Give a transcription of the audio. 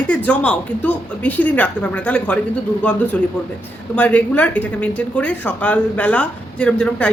জমাও, কিন্তু বেশি দিন রাখতে পারবে না, তাহলে ঘরে কিন্তু দুর্গন্ধ ছড়িয়ে পড়বে। তোমার রেগুলার এটাকে মেনটেন করে সকালবেলা যেরকম যেরকম টাইম।